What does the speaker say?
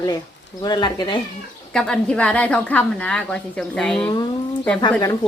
แล้วบ่ได้รัดก็ได้ กับอันที่ว่าได้ทองคำหั้นนะก็สิสงสัย แต่ทองคำกับน้ำ